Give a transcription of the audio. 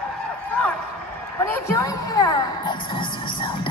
Fuck! What are you doing here? Express yourself.